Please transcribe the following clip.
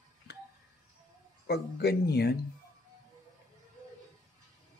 Pag ganyan.